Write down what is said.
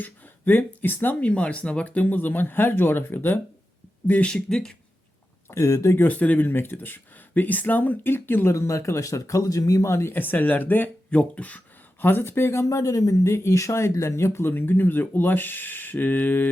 Ve İslam mimarisine baktığımız zaman her coğrafyada değişiklik de gösterebilmektedir. Ve İslam'ın ilk yıllarında arkadaşlar kalıcı mimari eserlerde yoktur. Hazreti Peygamber döneminde inşa edilen yapıların günümüze.